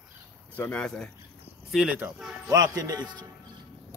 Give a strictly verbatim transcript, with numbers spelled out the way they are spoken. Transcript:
So me I say, seal it up. Walk in the history.